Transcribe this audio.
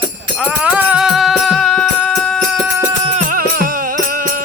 ఆ.